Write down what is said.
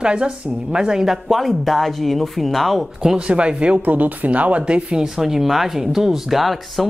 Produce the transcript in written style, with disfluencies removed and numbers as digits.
Traz assim, mas ainda a qualidade no final, quando você vai ver o produto final, a definição de imagem dos Galaxy são